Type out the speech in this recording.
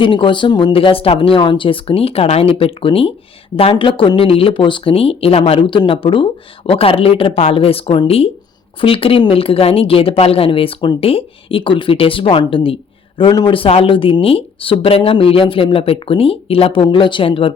దీనికోసం ముందుగా స్టవ్ని ఆన్ చేసుకుని కడాయిని పెట్టుకుని దాంట్లో కొన్ని నీళ్లు పోసుకుని ఇలా మరుగుతున్నప్పుడు ఒక అర లీటర్ పాలు వేసుకోండి. Full cream milk కానీ గేదె పాలు కానీ వేసుకుంటే ఈ కుల్ఫీ టేస్ట్ బాగుంటుంది. 2-3 సార్లు దీన్ని శుభ్రంగా మీడియం ఫ్లేమ్లో పెట్టుకుని ఇలా పొంగులు వచ్చేంత వరకు.